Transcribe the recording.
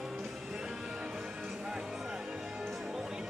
All right, so.